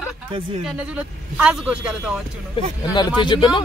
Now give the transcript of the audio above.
ከእነዚህ ሁለት አዝጎች ጋር ልተዋችሁ ነው። እና ልትሄጂብን ነው?